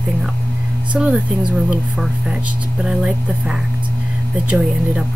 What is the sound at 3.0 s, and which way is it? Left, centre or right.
Speech, centre.